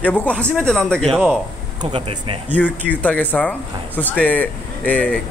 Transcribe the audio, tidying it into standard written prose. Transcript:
いや、僕は初めてなんだけど、濃かったですね。結城宴さん、はい。そして、